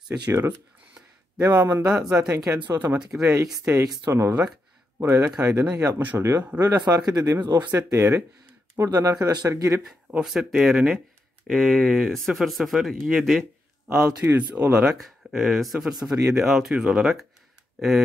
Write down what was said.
Seçiyoruz. Devamında zaten kendisi otomatik RX TX ton olarak buraya da kaydını yapmış oluyor. Röle farkı dediğimiz offset değeri. Buradan arkadaşlar girip offset değerini 007 600 olarak 007 600 olarak.